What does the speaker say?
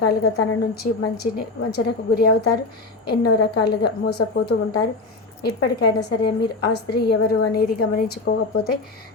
రకాలుగా తన నుంచి మంచిని వంచనకు గురి అవుతారు. ఎన్నో రకాలుగా మోసపోతూ ఉంటారు. ఇప్పటికైనా సరే మీరు ఆ స్త్రీ ఎవరు అనేది గమనించుకోకపోతే.